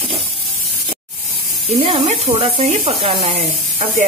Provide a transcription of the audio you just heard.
इन्हें हमें थोड़ा सा ही पकाना है। अब।